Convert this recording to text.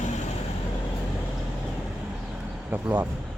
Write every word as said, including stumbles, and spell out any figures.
รอบๆ